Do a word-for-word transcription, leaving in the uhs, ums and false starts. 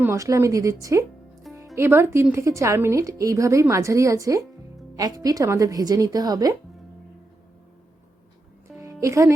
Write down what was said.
মশলা আমি দিয়ে দিচ্ছি। এবার তিন থেকে চার মিনিট এইভাবেই মাঝারি আছে এক পিঠ আমাদের ভেজে নিতে হবে। এখানে।